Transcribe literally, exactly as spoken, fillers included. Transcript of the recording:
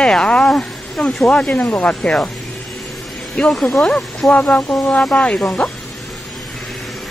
아, 좀 좋아지는 것 같아요. 이거 그거요? 구아바 구아바 이건가?